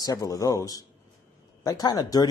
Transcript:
Several of those. That kind of dirty.